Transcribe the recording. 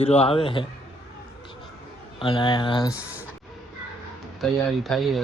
Hero આવે છે અને તૈયારી થાય છે.